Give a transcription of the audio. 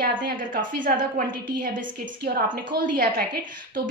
आते हैं। अगर काफ़ी ज़्यादा क्वांटिटी है बिस्किट्स की और आपने खोल दिया है पैकेट तो।